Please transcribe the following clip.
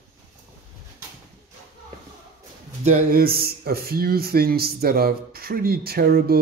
There is a few things that are pretty terrible.